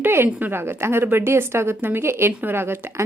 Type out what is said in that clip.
800 ಆಗುತ್ತೆ. ಹಂಗಾದ್ರೆ ಬಡ್ಡಿ ಎಷ್ಟಾಗುತ್ತೆ ನಮಗೆ? 800 ಆಗುತ್ತೆ.